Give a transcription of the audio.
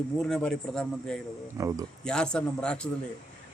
ಮೂರನೇ ಬಾರಿ ಪ್ರಧಾನಮಂತ್ರಿ ಆಗಿರೋದು. ಹೌದು. ಯಾರು ಸರ್ ನಮ್ಮ ರಾಷ್ಟ್ರದಲ್ಲಿ?